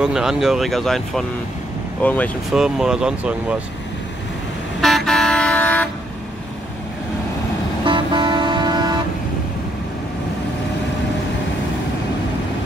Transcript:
Irgendein Angehöriger sein von irgendwelchen Firmen oder sonst irgendwas.